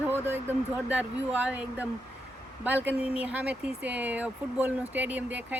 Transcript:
જોવો તો એકદમ જોરદાર વ્યૂ આવે, એકદમ બાલ્કનીની સામેથી છે ફૂટબોલનું સ્ટેડિયમ દેખાય.